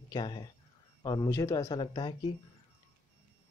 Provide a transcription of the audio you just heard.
क्या है। और मुझे तो ऐसा लगता है कि।